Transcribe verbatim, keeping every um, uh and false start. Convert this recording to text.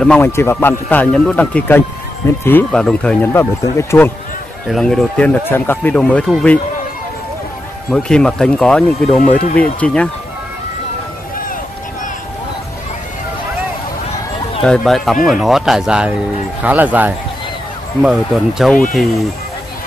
Mong anh chị và các bạn chúng ta hãy nhấn nút đăng ký kênh miễn phí và đồng thời nhấn vào biểu tượng cái chuông để là người đầu tiên được xem các video mới thú vị mỗi khi mà kênh có những video mới thú vị anh chị nhé. Đây, bãi tắm của nó trải dài khá là dài, mà ở Tuần Châu thì